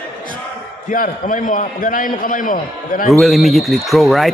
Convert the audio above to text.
GR, kamay mo ha. Paganahin mo kamay mo. Paganahin Ruel immediately throw right.